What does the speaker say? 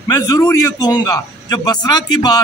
मैं ज़रूर ये कहूँगा, जब बसरा की बात।